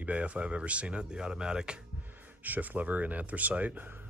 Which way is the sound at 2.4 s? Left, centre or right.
Right.